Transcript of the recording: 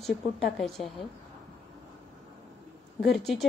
पूड टाकायची आहे. घरची.